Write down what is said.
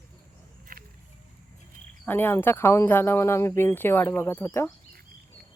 आणि आमचा खाऊन झाला म्हणून आम्ही बिलची वाट बघत होतो.